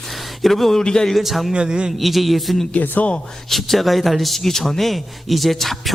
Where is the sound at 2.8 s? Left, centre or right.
Left.